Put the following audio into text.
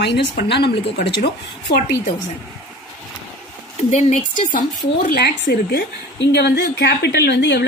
Minus பண்ணால் நம்மளுக்கு கிடச்சிடும் 40,000. Then next sum 4 lakhs இருக்கு. இங்கே வந்து கேபிட்டல் வந்து எவ்வளோ?